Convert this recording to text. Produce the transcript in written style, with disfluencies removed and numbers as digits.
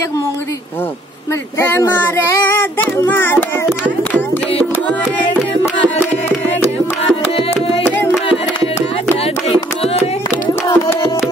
एक मुंगरी। हाँ। दे मारे, दे मारे, राजा जी मोए, दे मारे, दे मारे, दे मारे, राजा जी मोए, दे मारे।